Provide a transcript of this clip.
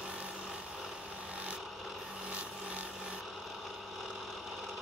(no speech)